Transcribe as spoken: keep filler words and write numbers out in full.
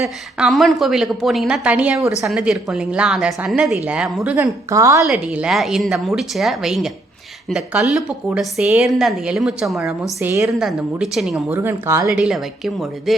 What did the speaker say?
அம்மன் கோவிலுக்கு போனீங்கன்னா தனியாக ஒரு சன்னதி இருக்கும் இல்லைங்களா? அந்த சன்னதியில் முருகன் காலடியில் இந்த முடிச்சை வைங்க. இந்த கல்லுப்பு கூட சேர்ந்த அந்த எலுமிச்சம்பழமும் சேர்ந்த அந்த முடிச்சை நீங்கள் முருகன் காலடியில் வைக்கும் பொழுது.